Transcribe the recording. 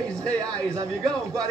Reais, amigão.